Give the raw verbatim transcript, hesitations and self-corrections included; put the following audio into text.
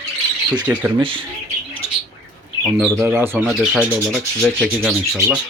Kuş getirmiş. Onları da daha sonra detaylı olarak size çekeceğim inşallah.